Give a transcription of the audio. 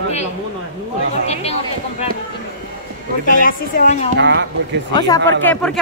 ¿Por qué tengo que comprar bikini? Porque allá sí se baña uno. Ah, porque sí. O sea, ¿por qué?